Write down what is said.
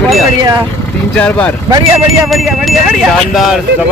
बढ़िया। 3-4 बार। बढ़िया बढ़िया बढ़िया बढ़िया बढ़िया। शानदार।